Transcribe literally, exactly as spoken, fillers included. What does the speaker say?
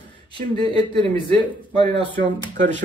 Şimdi etlerimizi marinasyon karışımı